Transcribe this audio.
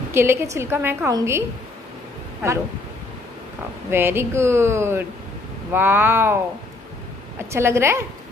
केले के छिलका मैं खाऊंगी। Hello, very good, wow, अच्छा लग रहा है।